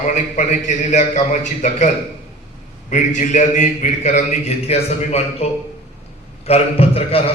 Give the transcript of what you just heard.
प्रामाणिकपणे केलेल्या कामाची दखल बीड जिल्ह्यांनी, बीडकरांनी घेतली असं मी मानतो, कारण पत्रकार हा